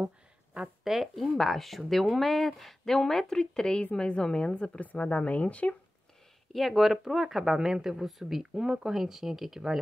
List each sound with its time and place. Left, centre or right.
0.6 s speech: right
1.3 s a woman's voice: centre; by 4.7 s left
4.7 s speech: left
6.5 s speech: centre